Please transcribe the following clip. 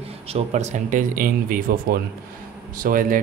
Show percentage in Vivo phone. So let.